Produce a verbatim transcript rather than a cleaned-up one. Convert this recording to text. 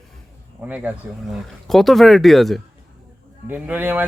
অনেক আছে, অনেক। কত ভ্যারাইটি আছে? ডেন্ড্রোবিয়াম।